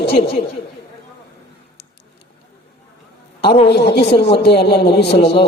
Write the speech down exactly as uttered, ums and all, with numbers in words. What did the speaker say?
আর ওই হাদিসের মধ্যে আল্লাহ নবী সাল্লাল্লাহু।